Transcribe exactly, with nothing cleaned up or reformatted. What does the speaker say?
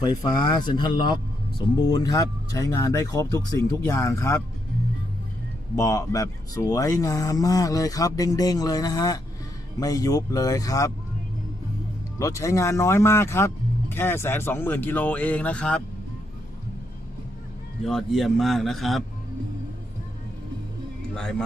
ไฟฟ้าเซ็นทรัลล็อกสมบูรณ์ครับ ใช้งานได้ครบทุกสิ่งทุกอย่างครับ เบาะแบบสวยงามมากเลยครับ เด้งๆเลยนะฮะ ไม่ยุบเลยครับ รถใช้งานน้อยมากครับ แค่แสนสองหมื่นกิโลเองนะครับ ยอดเยี่ยมมากนะครับ ลาย